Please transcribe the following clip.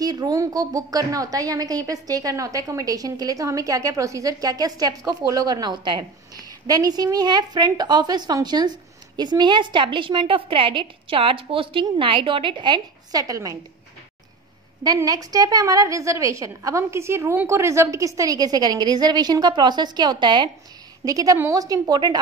Room को book करना होता है या हमें कहीं पे स्टे करना होता है अकोमोडेशन के लिए, तो हमें क्या क्या प्रोसीजर, क्या क्या स्टेप्स को फॉलो करना होता है। Then इसी में है front office functions, इसमें है establishment of credit, charge posting, night audit and settlement. Then next step है हमारा रिजर्वेशन। अब हम किसी रूम को रिजर्व किस तरीके से करेंगे, रिजर्वेशन का प्रोसेस क्या होता है। देखिए, the most important